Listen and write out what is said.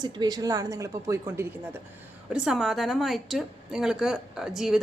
സിറ്റുവേഷനിലാണ് നിങ്ങളിപ്പോൾ പോയിക്കൊണ്ടിരിക്കുന്നത്. ഒരു സമാധാനമായിട്ട് നിങ്ങൾക്ക് ജീവിതം.